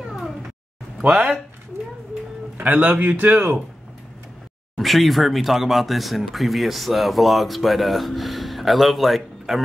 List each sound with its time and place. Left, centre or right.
0.9 s speech: centre
2.5 s a man's voice: right
4.7 s speech: centre